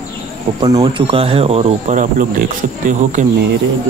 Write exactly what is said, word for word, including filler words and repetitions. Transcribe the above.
Open हो चुका है और ऊपर आप लोग देख सकते हो कि मेरे जो।